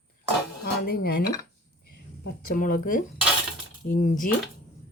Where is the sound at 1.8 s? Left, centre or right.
Left.